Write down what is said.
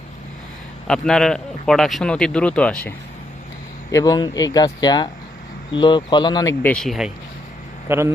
আপনার প্রোডাকশন অতি দ্রুত আসে এবং এই গাছটা ফলন অনেক বেশি হয়, কারণ।